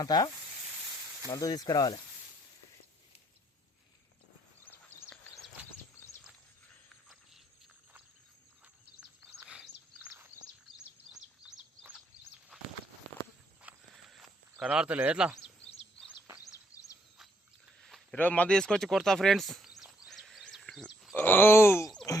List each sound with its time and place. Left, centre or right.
0.0 s speech: left
1.3 s speech: left
6.0 s horse: left
11.1 s bird: centre
13.9 s horse: centre
14.6 s speech: centre
15.6 s bird: centre
16.4 s a sound: left
18.1 s speech: left
18.4 s speech: centre
20.1 s a sound: centre
20.6 s wild animals: centre
21.2 s groan: left